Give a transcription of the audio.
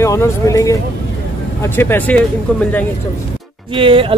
Honours मिलेंगे, अच्छे पैसे इनको मिल जाएंगे। चलो ये।